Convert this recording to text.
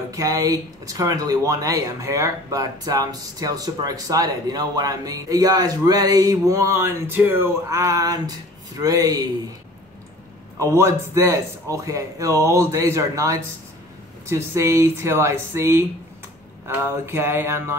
Okay, it's currently 1 a.m. here, but I'm still super excited, you know what I mean? Are you guys ready? 1, 2, and 3. Oh, what's this? Okay, all days are nights to see till I see. Okay, and